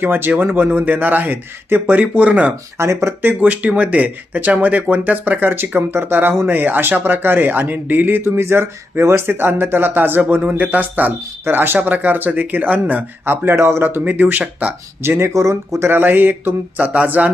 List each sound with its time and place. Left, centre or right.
0.0 s a man's voice: right
2.7 s a man's voice: right
13.2 s speech: right
13.8 s a man's voice: right
15.0 s speech: right
15.3 s speech: right
15.9 s speech: right